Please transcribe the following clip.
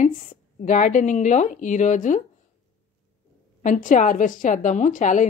Friends, గార్డెనింగ్లో ఈరోజు మంచి harvest చేద్దాము. చాలా.